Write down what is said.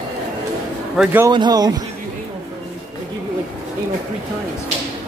We're going home. I give you like anal 3 times.